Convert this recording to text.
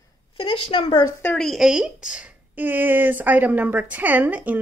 Finish number 38 is item number 10 in